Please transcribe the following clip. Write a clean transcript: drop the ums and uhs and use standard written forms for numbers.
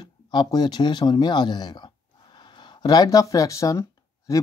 आपको ये अच्छे से समझ में आ जाएगा। Write the fraction.